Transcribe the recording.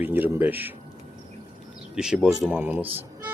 2025. Dişi boz dumanlımız.